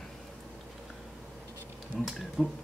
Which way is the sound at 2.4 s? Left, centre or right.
Centre.